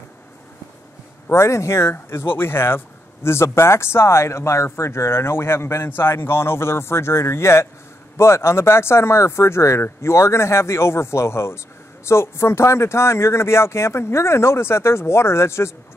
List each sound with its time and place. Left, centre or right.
1.3 s speech: left